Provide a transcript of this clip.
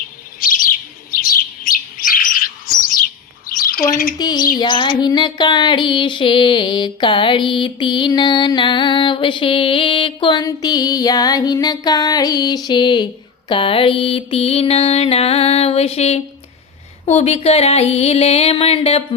कोणती याहीन काळी शे, काळी तीन नाव शे. कोणती याहीन काळी शे, काळी तीन नाव शे. उभी कराईले मंडप.